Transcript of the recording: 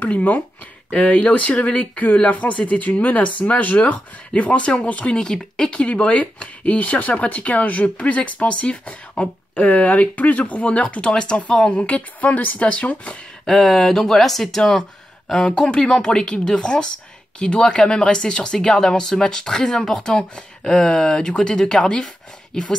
Compliment. Il a aussi révélé que la France était une menace majeure. Les Français ont construit une équipe équilibrée et ils cherchent à pratiquer un jeu plus expansif, avec plus de profondeur tout en restant fort en conquête. Fin de citation. Donc voilà, c'est un compliment pour l'équipe de France qui doit quand même rester sur ses gardes avant ce match très important du côté de Cardiff. Il faut